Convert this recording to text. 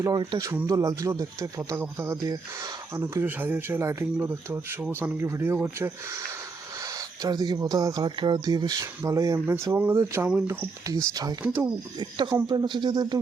অনেকটা সুন্দর লাগছিল দেখতে, পতাকা ফতাকা দিয়ে অনেক কিছু সাজিয়েছে, লাইটিংগুলো দেখতে পাচ্ছি, সবুজ অনেকে ভিডিও করছে, চারিদিকে পতাকা কালার টালার দিয়ে বেশ ভালোই অ্যাম্বিয়েন্স। এবং এদের চাউমিনটা খুব টেস্ট হয়, কিন্তু একটা কমপ্লেন আছে যে এদের একটু।